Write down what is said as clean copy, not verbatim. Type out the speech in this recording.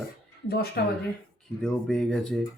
10টা বাজে। খিদেও পেয়ে গেছে।